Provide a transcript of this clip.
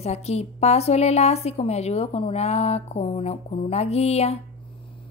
Aquí paso el elástico, me ayudo con una guía.